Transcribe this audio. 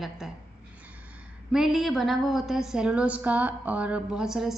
लगता है। मेनली ये बना हुआ होता है सेलुलोज का और बहुत सारे।